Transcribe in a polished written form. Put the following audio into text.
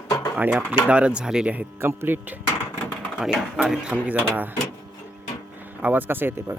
आणि आपली दारच झालेली आहेत कंप्लीट. आणि अरे थांबी जरा, आवाज कसा येते बघा.